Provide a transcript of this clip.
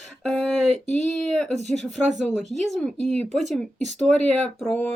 І, точніше, фразеологізм, і потім історія про.